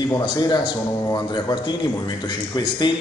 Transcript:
Buonasera, sono Andrea Quartini, Movimento 5 Stelle.